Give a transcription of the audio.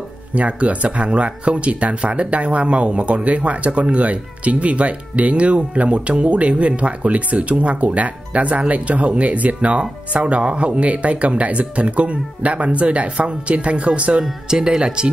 Nhà cửa sập hàng loạt, không chỉ tàn phá đất đai hoa màu mà còn gây họa cho con người. Chính vì vậy, Đế Ngưu là một trong ngũ đế huyền thoại của lịch sử Trung Hoa cổ đại, đã ra lệnh cho Hậu Nghệ diệt nó. Sau đó, Hậu Nghệ tay cầm Đại Dực Thần Cung đã bắn rơi Đại Phong trên Thanh Khâu Sơn. Trên đây là 9.